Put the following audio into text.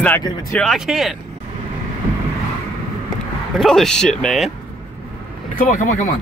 Not good material. I can't. Look at all this shit, man. Come on, come on, come on.